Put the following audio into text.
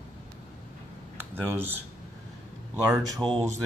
Those large holes